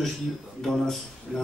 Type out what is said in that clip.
Przyszli do nas na